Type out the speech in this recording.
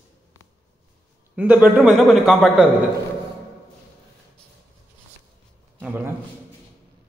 இந்த பெட்ரூம் பார்த்தீங்கன்னா கொஞ்சம் காம்பேக்டாக இருக்குது. பாருங்க.